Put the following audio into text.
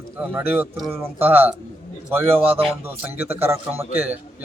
ನಡೆಯುತ್ತಿರುವಂತಹ ಭವ್ಯವಾದ ಒಂದು ಸಂಗೀತ ಕಾರ್ಯಕ್ರಮಕ್ಕೆ.